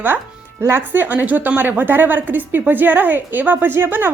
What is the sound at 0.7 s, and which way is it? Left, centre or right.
A woman's voice, right.